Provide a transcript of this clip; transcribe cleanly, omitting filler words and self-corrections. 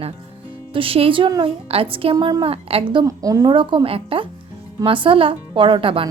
না। তো সেই জন্যই আজকে আমার মা একদম অন্যরকম একটা মশালা পরোটা বানাচ্ছে।